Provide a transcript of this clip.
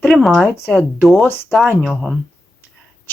Тримаються до останнього.